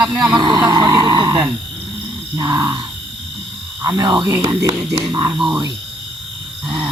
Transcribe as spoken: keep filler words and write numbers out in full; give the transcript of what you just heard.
আপনি আমার কথার সঠিক উত্তর দেন। না, আমি ওকে এখান থেকে যেয়ে মারবই।